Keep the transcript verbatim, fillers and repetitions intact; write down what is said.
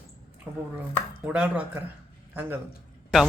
ಒಬ್ಬೊಬ್ರು ಓಡಾಡ್ರು ಹಾಕಾರ ಹಂಗದ.